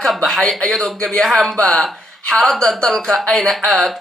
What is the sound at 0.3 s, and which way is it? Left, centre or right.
Speech, centre.